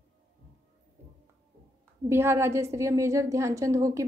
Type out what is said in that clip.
बिहार राज्य स्तरीय major Dhyanchand hockey.